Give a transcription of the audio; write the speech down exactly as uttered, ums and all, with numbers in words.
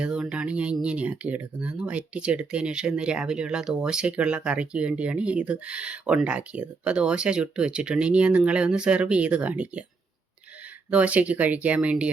അതുകൊണ്ടാണ് ഞാൻ ഇങ്ങനെയാക്കി എടുക്കുന്നത്. ഒന്ന് വറ്റിച്ചെടുത്തതിന് ശേഷം ഇന്ന് രാവിലെയുള്ള ദോശയ്ക്കുള്ള കറിക്ക് വേണ്ടിയാണ് ഇത് ഉണ്ടാക്കിയത്. അപ്പോൾ ദോശ ചുട്ട് വെച്ചിട്ടുണ്ട്. ഇനി ഞാൻ നിങ്ങളെ ഒന്ന് സെർവ് ചെയ്ത് കാണിക്കാം. ദോശയ്ക്ക് കഴിക്കാൻ വേണ്ടി.